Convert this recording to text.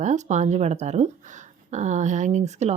Sponge పెడతారు. హ్యాంగింగ్స్కి.